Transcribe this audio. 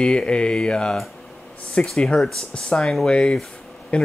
A 60 hertz sine wave.